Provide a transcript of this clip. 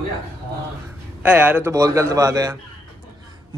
अरे यार ये तो बहुत गलत बात है।